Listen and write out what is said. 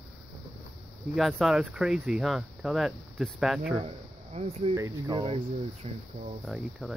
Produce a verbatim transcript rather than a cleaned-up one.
You guys thought I was crazy, huh? Tell that dispatcher. No, honestly, you get like Strange calls. really strange calls. Uh, you tell that.